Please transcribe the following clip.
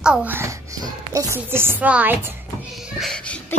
Oh, this is the slide.